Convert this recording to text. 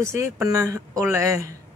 Sih pernah oleh.